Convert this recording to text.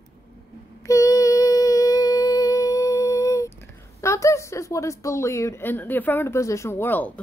P. Now this is what is believed in the affirmative position world.